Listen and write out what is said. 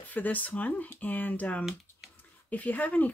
For this one, and if you have any